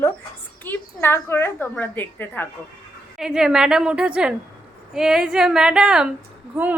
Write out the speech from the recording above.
Skip না করে তোমরা দেখতে থাকো। এই যে ম্যাডাম উঠেছেন, এই যে ম্যাডাম ঘুম।